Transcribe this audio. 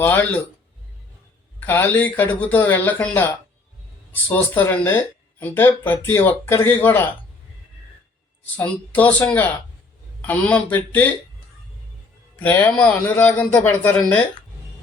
వాళ్ళు ఖాళీ కడుపుతో వెళ్ళకుండా చూస్తారండి. అంటే ప్రతి ఒక్కరికి కూడా సంతోషంగా అన్నం పెట్టి ప్రేమ అనురాగంతో పెడతారండి.